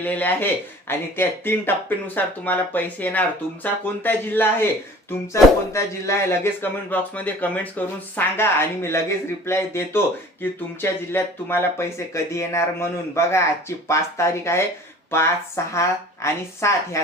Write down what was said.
आहे आणि त्या तीन टप्पेनुसार तुम्हाला पैसे येणार. तुमचा कोणता जिल्हा आहे? तुमचा कोणता जिल्हा आहे? लगेच कमेंट बॉक्समध्ये कमेंट्स करून सांगा आणि मी लगेच रिप्लाय देतो की तुमच्या जिल्ह्यात तुम्हाला पैसे कधी येणार म्हणून. बघा, आजची 5 तारीख आहे. 5, 6 आणि 7 ह्या.